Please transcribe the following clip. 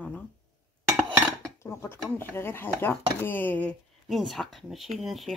Voilà، كما قلت لكم نشري غير حاجة اللي نسحق، ماشي نشري.